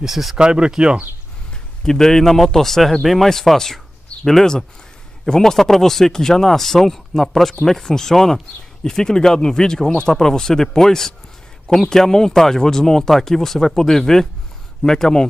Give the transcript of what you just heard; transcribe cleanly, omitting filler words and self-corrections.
Esse caibro aqui, ó, que daí na motosserra é bem mais fácil, beleza? Eu vou mostrar para você aqui já na ação, na prática, como é que funciona. E fique ligado no vídeo que eu vou mostrar para você depois como que é a montagem. Eu vou desmontar aqui, você vai poder ver como é que é a montagem.